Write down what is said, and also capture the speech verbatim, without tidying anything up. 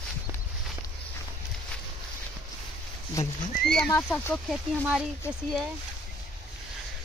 ये हमारी सरसों खेती हमारी कैसी है।